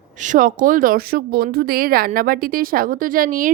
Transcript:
সকল দর্শক বন্ধুদের রান্নাবাটিতে স্বাগত জানিয়ে।